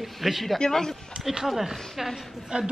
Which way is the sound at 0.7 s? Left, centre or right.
Centre.